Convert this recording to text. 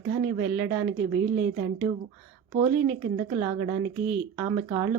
కానీ వెళ్ళడానికి వీల్లేదంటూ పోలీని కిందకు లాగడానికి ఆమె కాళ్ళు.